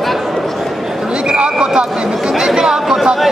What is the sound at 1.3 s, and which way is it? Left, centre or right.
Speech, centre.